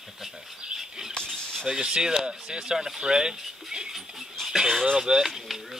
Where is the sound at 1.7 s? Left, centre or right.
Right.